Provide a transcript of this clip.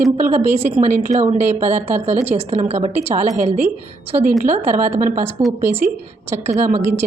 సింపుల్గా బేసిక్ మన ఇంట్లో ఉండే పదార్థాలతోనే చేస్తున్నాం కాబట్టి చాలా హెల్దీ. సో దీంట్లో తర్వాత మనం పసుపు ఉప్పేసి చక్కగా మగ్గించే.